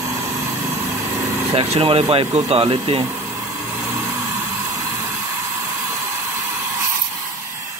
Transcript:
Section वाले pipe को उतार लेते हैं।